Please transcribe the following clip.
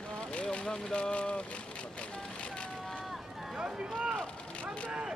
네, 감사합니다. 대한민국! 반대!